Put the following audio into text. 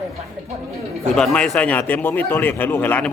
ขึ้นบ้านใหม่ใส่หญ้าเต็ม บ่มีตัวเลขให้ลูกให้หลาน